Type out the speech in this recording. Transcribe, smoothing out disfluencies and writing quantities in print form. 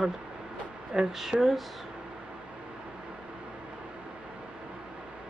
Extras.